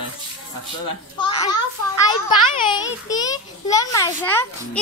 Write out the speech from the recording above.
I buy learn myself.